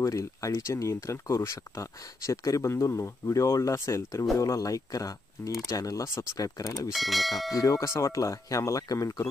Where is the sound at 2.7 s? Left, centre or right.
Left.